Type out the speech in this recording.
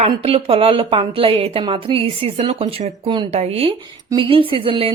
పొలాల్లో పంటలు అయితే మాత్రం ఈ సీజన్లో కొంచెం ఎక్కువ ఉంటాయి. మిగిలిన సీజన్లో.